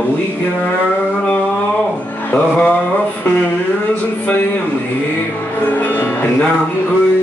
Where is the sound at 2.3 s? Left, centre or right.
Centre.